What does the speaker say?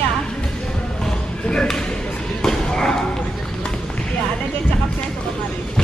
Ya, ada dia cakap saya tu kemarin.